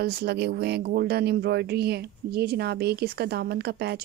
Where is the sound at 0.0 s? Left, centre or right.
Right.